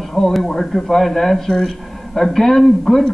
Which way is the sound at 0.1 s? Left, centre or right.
Centre.